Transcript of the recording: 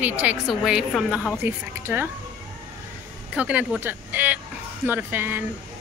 It takes away from the healthy factor. Coconut water, not a fan.